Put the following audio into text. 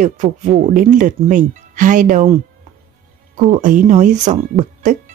Được phục vụ đến lượt mình. 2 đồng. Cô ấy nói giọng bực tức.